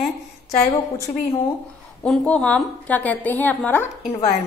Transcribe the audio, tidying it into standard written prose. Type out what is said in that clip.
चाहे वो कुछ भी हो, उनको हम क्या कहते हैं? हमारा इन्वायरमेंट।